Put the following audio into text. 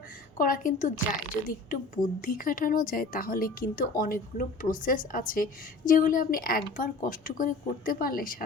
করা কিন্তু যায়, যদি একটু বুদ্ধি খাটানো যায় তাহলে কিন্তু অনেকগুলো প্রসেস আছে যেগুলো আপনি একবার কষ্ট করে করতে পারলে।